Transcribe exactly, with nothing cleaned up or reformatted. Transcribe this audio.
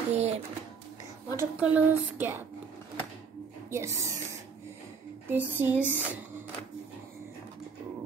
A watercolors cap. Yes, this is.